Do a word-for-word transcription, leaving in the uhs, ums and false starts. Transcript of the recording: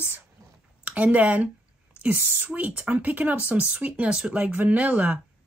And then it's sweet. I'm picking up some sweetness with like vanilla.